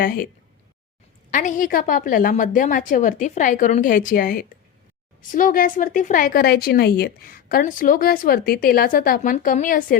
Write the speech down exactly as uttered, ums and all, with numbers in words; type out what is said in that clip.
आहेत आणि ही कापं आपल्याला मध्यम आचेवरती फ्राय करून घ्यायची आहेत. स्लो गॅसवरती फ्राय करायची नाही आहेत, कारण स्लो गॅसवरती तेलाचं तापमान कमी असेल.